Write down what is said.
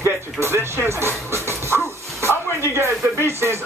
Get your positions. I'm with you guys, the BCs.